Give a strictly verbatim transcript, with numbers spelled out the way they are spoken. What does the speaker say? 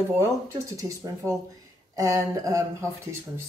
Oil, just a teaspoonful, and um, half a teaspoon of